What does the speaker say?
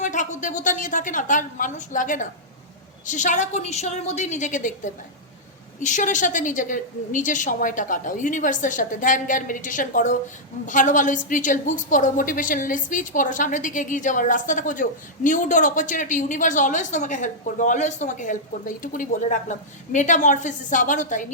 ঠাকুর দেবতা নিয়ে থাকে না, তার মানুষ লাগে না। সে সারাক্ষণ ঈশ্বরের মধ্যেই নিজেকে দেখতে পায়। ঈশ্বরের সাথে নিজেকে নিজের সময়টা কাটাও, ইউনিভার্সের সাথে ধ্যান জ্ঞান মেডিটেশন করো, ভালো ভালো স্পিরিচুয়াল বুকস পড়ো, মোটিভেশনাল স্পিচ পড়ো, সামনের দিকে এগিয়ে যাওয়ার রাস্তাটা খোঁজো। New door opportunity, universe always তোমাকে হেল্প করবে, অলওয়েজ তোমাকে হেল্প করবে, এইটুকুনি বলে রাখলাম। মেটামরফোসিস আবারও তাই।